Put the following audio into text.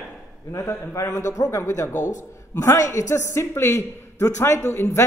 United Environmental Program with their goals. Mine is just simply to try to invest.